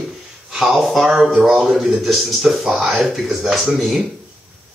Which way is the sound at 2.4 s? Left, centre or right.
Centre.